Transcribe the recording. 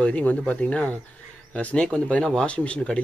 இங்கே வந்து பார்த்தீங்கன்னா ஸ்னேக் வந்து பார்த்தீங்கன்னா வாஷிங் மிஷின் கடியில்.